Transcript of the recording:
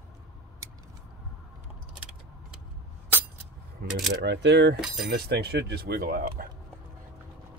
Move that right there, and this thing should just wiggle out.